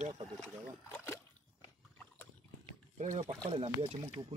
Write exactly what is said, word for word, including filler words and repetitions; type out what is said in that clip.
کله په خپله لامبیا چې موږ.